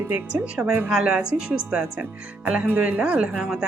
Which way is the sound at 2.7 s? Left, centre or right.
Right.